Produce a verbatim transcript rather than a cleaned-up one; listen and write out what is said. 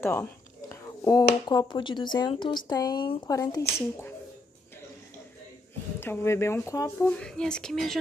Ó. O copo de duzentos tem quarenta e cinco. Então, eu vou beber um copo e essa aqui é minha